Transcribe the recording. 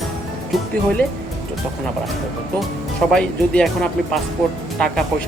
চুক্তি হইলে তখন আবার আসতে হবে। তো সবাই যদি এখন আপনি পাসপোর্ট টাকা পয়সা।